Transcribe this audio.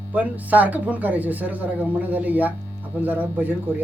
पण सारखं फोन करायचे, सर जरा गमना झाले, या आपण जरा भजन करूया.